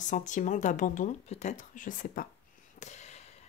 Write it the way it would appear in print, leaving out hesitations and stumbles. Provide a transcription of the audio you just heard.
Sentiment d'abandon, peut-être, je sais pas.